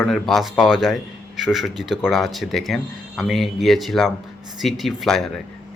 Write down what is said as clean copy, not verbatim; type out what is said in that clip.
ধরনের বাস পাওয়া যায়, সুসজ্জিত করা আছে। দেখেন, আমি গিয়েছিলাম সিটি ফ্লায়ারে।